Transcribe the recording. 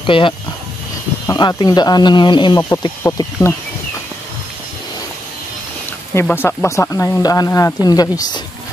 Kaya ang ating daanan ngayon ay maputik-putik na. May basa-basa na yung daanan natin, guys.